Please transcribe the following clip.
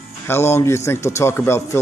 How long do you think they'll talk about